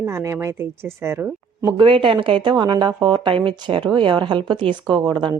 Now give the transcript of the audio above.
నా నేమ్ అయితే ఇచ్చేసారు. ముగ్గు వేయటానికి అయితే 1.5 అవర్ టైం ఇచ్చారు. ఎవరి హెల్ప్ తీసుకోకూడదంట.